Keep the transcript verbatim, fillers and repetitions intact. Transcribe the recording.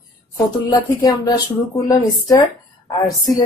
ফতুল্লা থেকে আমরা শুরু করলাম স্টার্ট, আর সিলেট।